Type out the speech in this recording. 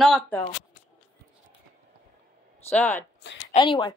Not though. Sad. Anyway.